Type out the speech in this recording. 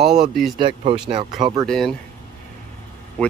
All of these deck posts now covered in with